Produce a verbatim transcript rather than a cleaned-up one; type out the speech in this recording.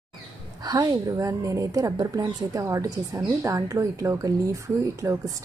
Hi everyone, నేనైతే rubber plants అయితే order చేశాను. దాంట్లో ఇట్లా ఒక లీఫ్, ఇట్లా ఒక.